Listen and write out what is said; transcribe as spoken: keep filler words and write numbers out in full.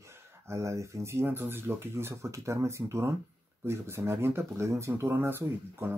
a la defensiva. Entonces lo que yo hice fue quitarme el cinturón. Pues dije, pues se me avienta, pues le doy un cinturonazo y con la